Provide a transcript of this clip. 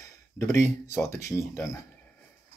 Dobrý sváteční den.